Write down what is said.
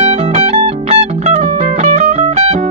(no speech)